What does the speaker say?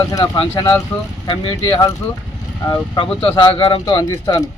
Function halls, community halls ప్రభుత్వ సహకారంతో అందిస్తాను.